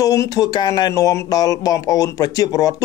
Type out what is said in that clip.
សូមធ្វើការណែនាំដល់បងប្អូនប្រជាពលរដ្ឋ។